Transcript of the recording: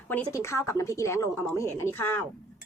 วันนี้จะกินข้าวกับน้ำพริกอีแร้งลงเอามองไม่เห็นอันนี้ข้าว